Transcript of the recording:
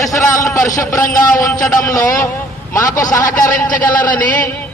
పరిసరాలను పరిశుభ్రంగా ఉంచడంలో మాకు సహకరించగలరని.